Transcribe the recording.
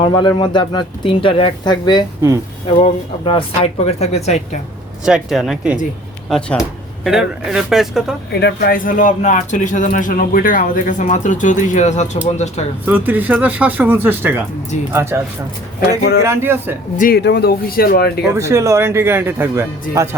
নর্মালের মধ্যে আপনার তিনটা র্যাক থাকবে এবং আপনার সাইড পকেট থাকবে চারটা। চারটা নাকি? জি। আচ্ছা, এটার প্রাইস কত? এটার প্রাইস হলো আপনার 48,990 টাকা, আমাদের কাছে মাত্র 34,750 টাকা। 34,750 টাকা। জি। আচ্ছা, এটার গ্যারান্টি আছে? জি, এটার মধ্যে official warranty. Official warranty guarantee থাকবে। জি। আচ্ছা।